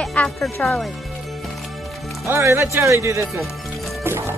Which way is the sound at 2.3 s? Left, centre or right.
Right.